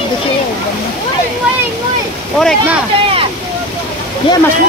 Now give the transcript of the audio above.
Orek na. Ya, mas.